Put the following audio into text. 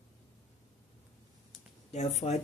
Therefore,